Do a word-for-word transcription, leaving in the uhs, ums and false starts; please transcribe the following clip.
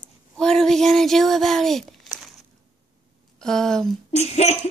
What are we gonna do about it? Um.